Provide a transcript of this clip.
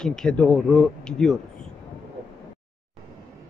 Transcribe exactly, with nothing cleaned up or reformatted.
Viking'e doğru gidiyoruz.